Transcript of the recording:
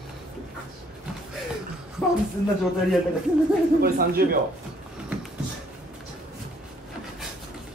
万全な状態でやりたかった。残り30秒。